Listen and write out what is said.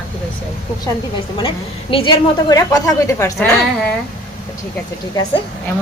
খুব শান্তি পাইছো, মানে নিজের মতো করে কথা কইতে পারছো না? হ্যাঁ হ্যাঁ। ঠিক আছে, ঠিক আছে।